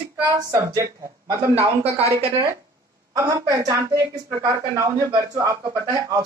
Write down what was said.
का सब्जेक्ट है, मतलब नाउन का कार्य कर रहा है। अब हम पहचानते हैं किस प्रकार का नाउन है। वर्चू आपका पता है।